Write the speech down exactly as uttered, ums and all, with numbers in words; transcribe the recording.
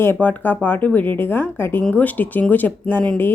ఏ పాటుకా పాటు విడివిడిగా cutting stitching చెప్తున్నానండి.